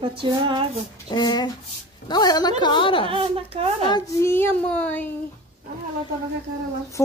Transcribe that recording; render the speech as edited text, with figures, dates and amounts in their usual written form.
Pra tirar a água. É. Não, é na cara. Ah, na cara. Tadinha, mãe. Ah, ela tava com a cara lá.